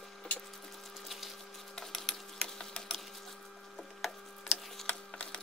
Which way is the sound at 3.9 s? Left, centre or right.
Centre.